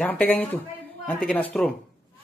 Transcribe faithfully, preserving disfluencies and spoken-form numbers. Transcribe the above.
Jangan pegang itu, nanti kena strom.